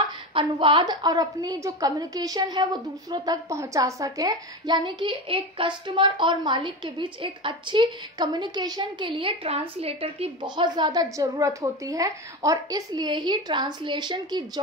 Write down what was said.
अनुवाद और अपनी जो कम्युनिकेशन है वो दूसरों तक पहुंचा सकें। यानी कि एक कस्टमर और मालिक के बीच एक अच्छी कम्युनिकेशन के लिए ट्रांसलेटर की बहुत ज़्यादा ज़रूरत होती है और इसलिए ही ट्रांसलेशन की।